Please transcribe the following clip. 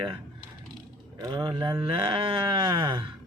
Oh lala.